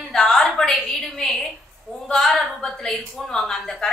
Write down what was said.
இந்த ஆறுபடை வீடுமே ஓங்கார ரூபத்துல இருக்கும்னு வாங்க. அந்த.